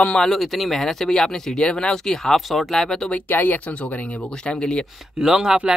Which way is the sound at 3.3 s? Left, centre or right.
Left.